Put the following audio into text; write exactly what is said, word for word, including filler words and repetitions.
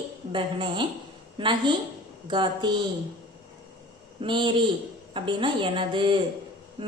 बहनें नहीं गाती. மேரி அப்படின்னா எனது.